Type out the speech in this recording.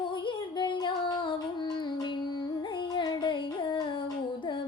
உயிர்கள் யாவும் விண்ணை அடைய உதவ.